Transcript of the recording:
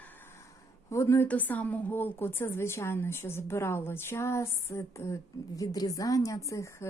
В одну і ту саму голку. Це, звичайно, що забирало час, відрізання цих.